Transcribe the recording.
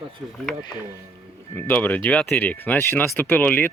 З 9-го. Добре, дев'ятий рік. Значить, наступило літо.